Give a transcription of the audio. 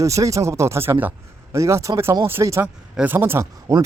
시래기창서부터 다시 갑니다. 여기가 1503호 시래기창 3번 창. 오늘.